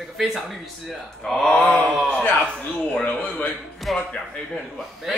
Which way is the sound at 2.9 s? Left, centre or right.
Centre.